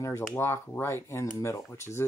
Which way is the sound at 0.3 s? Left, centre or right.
Left.